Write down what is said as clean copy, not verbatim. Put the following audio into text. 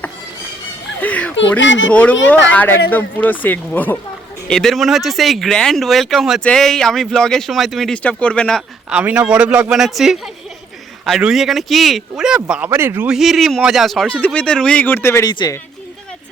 হরিণ ধরবো আর একদম পুরো সেকবো। এদের মনে হচ্ছে সেই গ্র্যান্ড welcome হচ্ছে। এই আমি ব্লগের সময় তুমি ডিস্টার্ব করবে না, আমি না বড় ব্লগ বানাচ্ছি। আর রুহি এখানে কি, ওরে বাবারে, রুহিরই মজা, সরস্বতী পুজোতে রুহি ঘুরতে বেরিয়েছে।